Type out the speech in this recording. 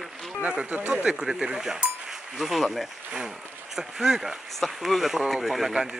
なんか撮ってくれてるじゃん。そうだね。うん。スタッフが撮ってくれてる。こんな感じ。